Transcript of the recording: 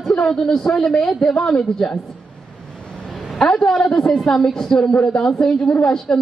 Katil olduğunu söylemeye devam edeceğiz. Erdoğan'a da seslenmek istiyorum buradan. Sayın Cumhurbaşkanı.